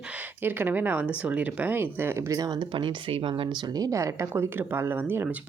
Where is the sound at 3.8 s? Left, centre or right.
Right.